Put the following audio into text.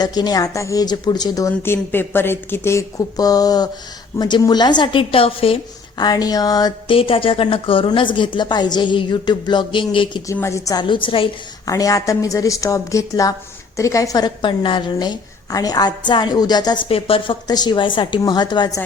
की नाही, आता हे जे पुढचे 2-3 पेपर आहेत की ते खूप म्हणजे मुलांसाठी टफ आहे आणि ते त्याच्याकडनं करूनच घेतलं पाहिजे. ही यूट्यूब ब्लॉगिंग आहे की जी माझी चालूच राहील आणि आता मी जरी स्टॉप घेतला तरी काही फरक पडणार नाही. आणि आजचा आणि उद्याचाच पेपर फक्त शिवायसाठी महत्त्वाचा आहे.